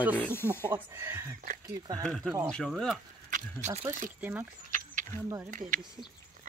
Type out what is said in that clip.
Så små. Gud, kan jeg ta Morsomme, da. Vær forsiktig, Max. Det er bare babysitt.